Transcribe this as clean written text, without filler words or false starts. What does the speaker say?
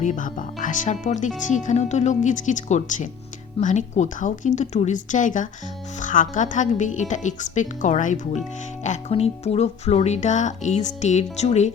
বাবা, আসার পর দেখছি এখানেও তো লোক গিজগিজ করছে। মানে কোথাও কিন্তু ট্যুরিস্ট জায়গা ফাঁকা থাকবে এটা এক্সপেক্ট করাই ভুল। এখন এই পুরো ফ্লোরিডা এই স্টেট জুড়ে।